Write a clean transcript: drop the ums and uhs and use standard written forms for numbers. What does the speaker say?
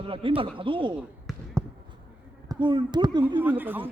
개인발로 봐도. 그걸 그렇게 움직이면서까지.